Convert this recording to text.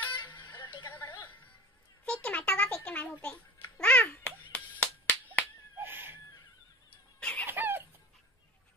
फेंक के मार, तवा फेंक के मार मुंह पे। वाह।